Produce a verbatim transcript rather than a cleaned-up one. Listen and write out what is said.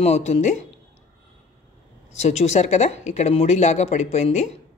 అవుతుంది. సో చూసారు కదా, ఇక్కడ ముడిలాగా పడిపోయింది.